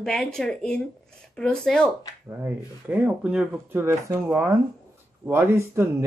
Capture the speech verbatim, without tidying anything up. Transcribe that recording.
Adventure in Brazil. Right. Okay. Open your book to lesson one. What is the